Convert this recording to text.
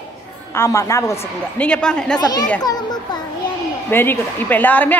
ஆமாம், ஞாபகம் வச்சுக்கோங்க. நீங்கப்பா என்ன சாப்பிட்டீங்க? Very good. இப்போ எல்லாருமே.